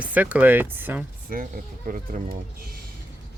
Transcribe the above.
Все клеїться. Це перетримувач.